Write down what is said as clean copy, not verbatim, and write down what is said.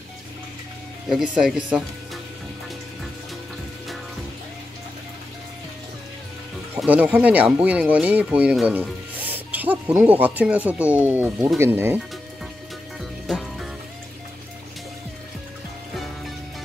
여기 있어, 여기 있어. 너는 화면이 안 보이는 거니? 보이는 거니? 쳐다보는 것 같으면서도 모르겠네. 야.